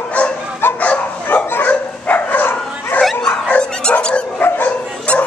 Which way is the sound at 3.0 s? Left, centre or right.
Centre.